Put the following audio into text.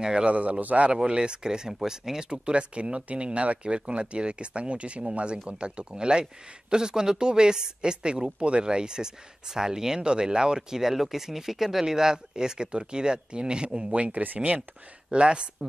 Agarradas a los árboles, crecen pues en estructuras que no tienen nada que ver con la tierra y que están muchísimo más en contacto con el aire. Entonces, cuando tú ves este grupo de raíces saliendo de la orquídea, lo que significa en realidad es que tu orquídea tiene un buen crecimiento. Las